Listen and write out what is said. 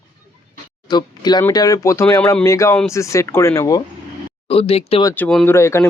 তো কিলোমিটারের প্রথমে আমরা মেগা ওমসে সেট করে নেব। তো দেখতে পাচ্ছ বন্ধুরা, এখানে।